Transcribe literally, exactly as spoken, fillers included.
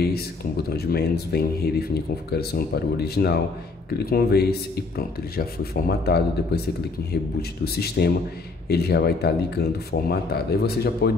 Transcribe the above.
Com o botão de menos, vem em redefinir configuração para o original, clica uma vez e pronto, ele já foi formatado. Depois você clica em reboot do sistema, ele já vai estar ligando formatado. Aí você já pode